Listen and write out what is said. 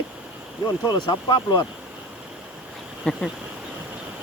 โยนโทรศัพท์ปั๊บโลด